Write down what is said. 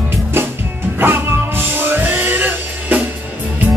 Come on, lady.